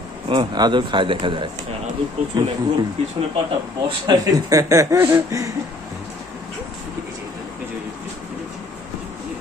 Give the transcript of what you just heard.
আদর খায় দেখা যায়। হ্যাঁ, আদর প্রচুর, পুরো পিছনে পাটা বসায়।